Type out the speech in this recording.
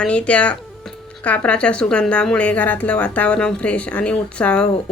आणि त्या कापराच्या सुगंधामुळे घरातलं वातावरण फ्रेश आणि उत्साह.